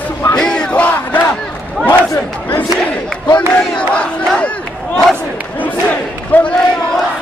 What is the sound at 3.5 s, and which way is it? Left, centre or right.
Crowd, centre.